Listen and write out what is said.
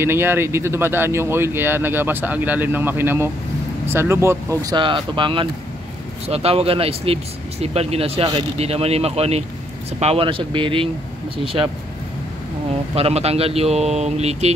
Nangyari, dito dumadaan yung oil kaya nagabasa ang ilalim ng makina mo sa lubot o sa atubangan. So ang tawag na sleeves, sleeve gina siya kay di naman ni makuha ni sa pawa na siya bearing machine shop. Oh, para matanggal yung leaking.